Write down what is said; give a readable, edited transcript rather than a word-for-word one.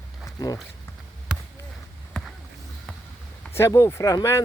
Ну. Це був фрагмент.